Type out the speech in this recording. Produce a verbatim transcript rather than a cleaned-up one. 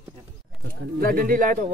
La dandi lai to.